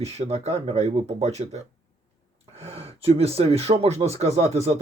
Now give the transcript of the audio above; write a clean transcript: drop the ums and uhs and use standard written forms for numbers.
Камера, і ви побачите цю місцевість. Що можна сказати за